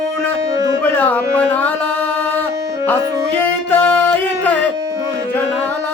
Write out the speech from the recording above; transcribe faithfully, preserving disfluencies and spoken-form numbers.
दुबळ्यापणाला, हसू येत येत दुर्जनाला.